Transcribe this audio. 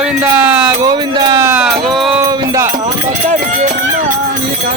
Govinda Govinda Govinda.